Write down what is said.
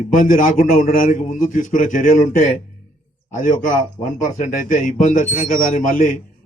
ఇబ్బంది రాకుండా ఉండడానికి ముందు తీసుకునే చర్యలు ఉంటే అది ఒక 1% అయితే, ఇబ్బంది వచ్చినాక దాన్ని మళ్ళీ